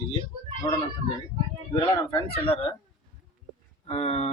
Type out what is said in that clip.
ನೋಡೋಣ ಅಂತಂದೇಳಿ. ಇವರೆಲ್ಲ ನಮ್ಮ ಫ್ರೆಂಡ್ಸ್ ಎಲ್ಲರೂ.